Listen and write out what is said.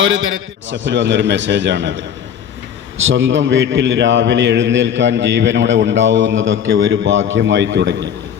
ഒരു തരത്തിൽ വാട്സപ്പിൽ വന്നൊരു മെസ്സേജാണത്. സ്വന്തം വീട്ടിൽ രാവിലെ എഴുന്നേൽക്കാൻ ജീവനോടെ ഉണ്ടാവുന്നതൊക്കെ ഒരു ഭാഗ്യമായി തുടങ്ങി.